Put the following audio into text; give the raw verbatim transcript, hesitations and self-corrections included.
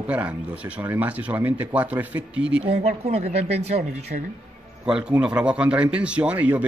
Operando, se sono rimasti solamente quattro effettivi. Con qualcuno che va in pensione, dicevi? Qualcuno fra poco andrà in pensione, io